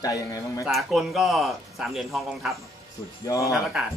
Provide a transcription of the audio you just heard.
ใจยังไงบ้างไหม สากลก็3เหรียญทองกองทัพ สุดยอด กองทัพอากาศ